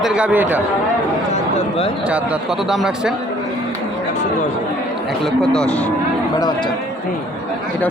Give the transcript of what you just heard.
গাভী এটা 4 দাঁত। কত দাম রাখছেন? 110। 1,10,000। বেড়া বাচ্চা। এটা।